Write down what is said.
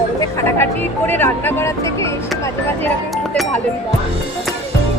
গরমে খাটাখাটি করে রান্না করার থেকে এসে মাঝে মাঝে এরকম খেতে ভালোই লাগে।